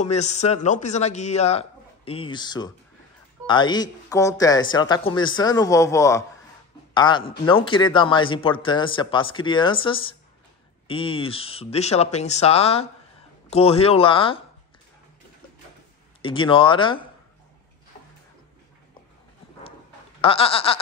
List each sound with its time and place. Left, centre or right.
0.0 s speech: centre
16.2 s speech: centre
20.2 s speech: centre